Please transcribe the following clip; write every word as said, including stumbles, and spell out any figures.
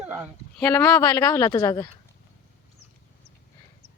ह्याला मोबाईल गावला तुझा ग.